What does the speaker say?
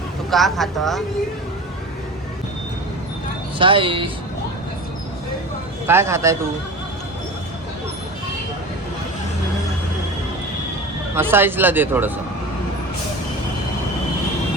तू का खाता साईश? काय खाताय तू? साईशला दे थोडस.